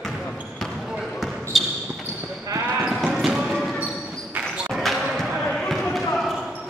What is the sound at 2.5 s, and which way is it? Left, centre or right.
Basketball bounce, right.